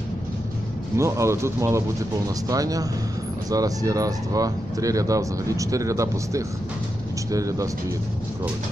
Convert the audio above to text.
Ну, але тут мала бути повна стайня. А зараз є раз, два, три ряда взагалі, чотири ряда пустих, чотири ряда стоїть кролик.